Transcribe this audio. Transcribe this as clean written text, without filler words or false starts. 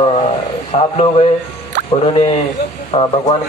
साहब लोग हैं, उन्होंने भगवान।